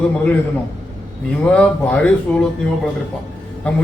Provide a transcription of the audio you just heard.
ಮೊದಲು ಹೇಳಿದ್ವಿ ನಾವು, ನೀವ ಭಾರಿ ಸೋಲತ್ ನೀವ ಬಳದ್ರಿಪ್ಪ. ನಮ್ಮ.